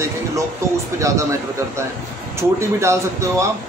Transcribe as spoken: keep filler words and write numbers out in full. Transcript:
देखेंगे लोग, तो उस पर ज़्यादा मैटर करता है। छोटी भी डाल सकते हो आप।